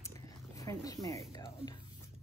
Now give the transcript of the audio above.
French marigold.